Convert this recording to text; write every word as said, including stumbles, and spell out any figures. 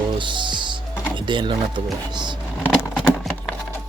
Tapos, idiin lang na to guys.